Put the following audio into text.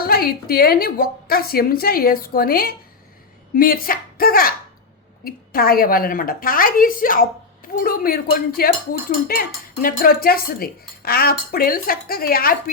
ఈ తేనె ఒక్క చెంచా వేసుకొని మీరు చక్కగా తాగేవాళ్ళనమాట. తాగేసి అప్పుడు మీరు కొంచెంసేపు కూర్చుంటే నిద్ర వచ్చేస్తుంది. అప్పుడు వెళ్ళి చక్కగా.